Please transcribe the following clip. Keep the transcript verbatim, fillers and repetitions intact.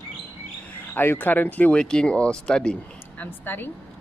Are you currently working or studying? I'm studying.